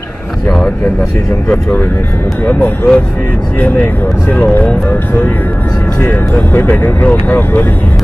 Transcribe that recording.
系好安全带，新生专车为您服务。元猛哥去接那个新龙、泽宇、琪琪，回北京之后他要隔离。